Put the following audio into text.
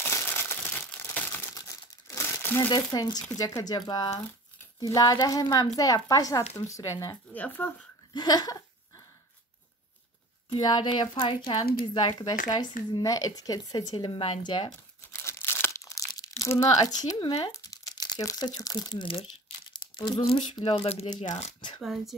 Ne deseni çıkacak acaba? Dilara hemen bize yap. Başlattım süreni. Yapalım. Dilara yaparken biz de arkadaşlar sizinle etiket seçelim bence. Bunu açayım mı? Yoksa çok kötü müdür? Bozulmuş bile olabilir ya. Bence.